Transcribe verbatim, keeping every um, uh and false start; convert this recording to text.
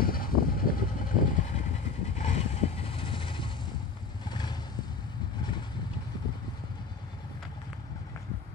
(no speech)